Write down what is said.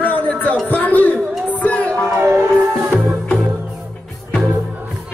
Round it up, family.